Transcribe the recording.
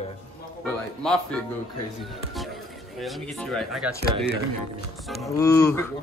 But like my fit go crazy. Wait, let me get you right. I got you right. Yeah, give me. Ooh.